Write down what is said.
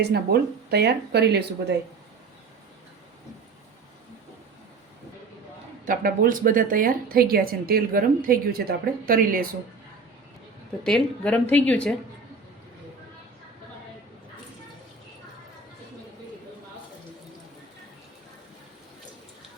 સાઈઝના બોલ તૈયાર કરી લેશું બધાય. તો આપણા બોલ્સ બધા તૈયાર થઈ ગયા છે અને તેલ ગરમ થઈ ગયું છે, તો આપણે તરી લેશું. તો તેલ ગરમ થઈ ગયું છે.